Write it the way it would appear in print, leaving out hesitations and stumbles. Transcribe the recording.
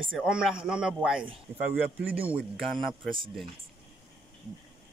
Sɛ ɔmmra na ɔmmɛboa yɛ. In fact, we are pleading with Ghana president.